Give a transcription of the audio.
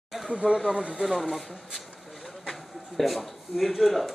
একটু ধরো তো আমার ঢুকে নেওয়ার মাত্র। নির্জয়।